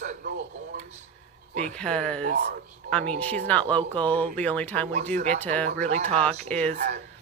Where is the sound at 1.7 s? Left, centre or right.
Centre.